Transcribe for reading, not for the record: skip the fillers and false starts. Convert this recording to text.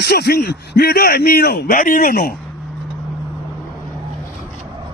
Shopping, me no, very no.